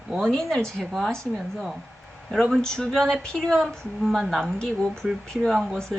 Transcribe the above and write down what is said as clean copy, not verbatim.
원인을 제거하시면서 여러분 주변에 필요한 부분만 남기고 불필요한 것을